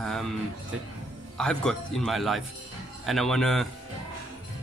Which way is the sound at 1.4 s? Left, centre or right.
Centre.